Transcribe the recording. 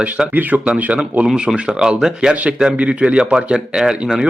Birçok danışanım olumlu sonuçlar aldı. Gerçekten bir ritüeli yaparken eğer inanıyor